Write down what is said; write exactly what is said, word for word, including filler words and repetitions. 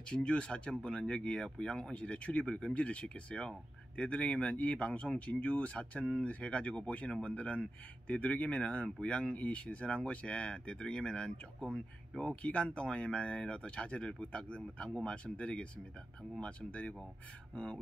진주 사천분은 여기에 부양 온실에 출입을 금지를 시켰어요. 되도록이면 이 방송 진주 사천 해가지고 보시는 분들은 되도록이면은 부양 이 신선한 곳에 되도록이면은 조금 요 기간 동안이만이라도 자제를 부탁, 당부 말씀드리겠습니다. 당부 말씀드리고, 어,